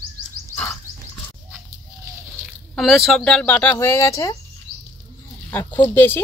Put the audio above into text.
আমাদের সব ডাল বাটা হয়ে গেছে, আর খুব বেশি।